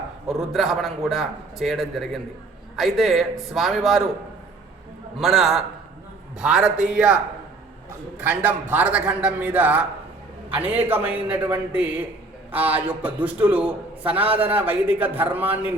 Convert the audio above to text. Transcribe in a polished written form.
రుద్రహవనం కూడా చేయడం జరిగింది. అయితే స్వామివారు మన భారతీయ ఖండం, భారత ఖండం మీద అనేకమైనటువంటి ఆ యొక్క దుష్టులు సనాతన వైదిక ధర్మాన్ని